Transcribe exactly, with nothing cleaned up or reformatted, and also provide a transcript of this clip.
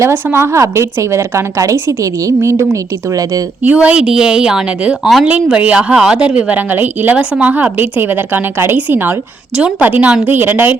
இலவசமாக அப்டேட் செய்வதற்கான கடைசி தேதியை மீண்டும் நீட்டித்துள்ளது. யுஐடிஏஐ ஆனது ஆன்லைன் வழியாக ஆதார் விவரங்களை இலவசமாக அப்டேட் செய்வதற்கான கடைசி நாள் ஜூன் பதினான்கு இரண்டாயிரத்தி.